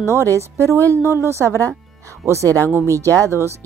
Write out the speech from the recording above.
Honores, pero él no lo sabrá, o serán humillados.